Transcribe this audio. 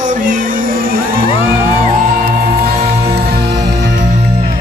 You.